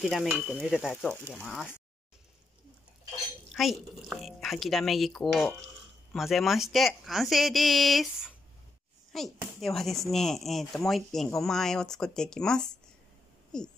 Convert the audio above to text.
きだめ菊の茹でたやつを入れます。はい。吐きだめ菊を混ぜまして完成です。はい。ではですね、もう一品ごま和えを作っていきます。はい。